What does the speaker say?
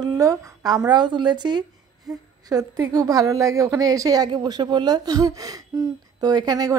তুললো, আমরাও তুলেছি। সত্যি খুব ভালো লাগে। ওখানে এসেই আগে বসে পড়লো। তো এখানে।